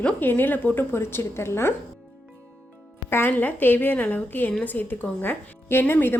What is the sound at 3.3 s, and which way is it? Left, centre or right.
A woman's voice, left.